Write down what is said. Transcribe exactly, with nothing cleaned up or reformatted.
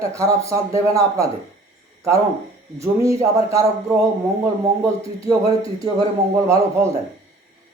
খারাপ সাথ দেবে না আপনাদের, কারণ জমির আবার কারক গ্রহ মঙ্গল, মঙ্গল তৃতীয় ঘরে, তৃতীয় ঘরে মঙ্গল ভালো ফল দেন।